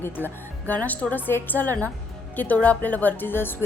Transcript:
घेतला. गणाश थोडं सेट झालं ना की थोडं आपल्याला वरती जर.